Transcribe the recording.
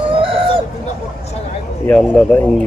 Yanında da İngiliz.